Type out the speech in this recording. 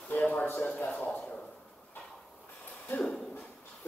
Leotard says that's all terrible. Two,